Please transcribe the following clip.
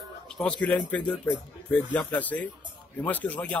Je pense que la MP2 peut être bien placée. Mais moi, ce que je regarde.